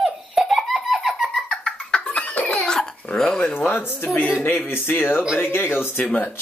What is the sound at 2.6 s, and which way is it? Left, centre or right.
Dog, centre.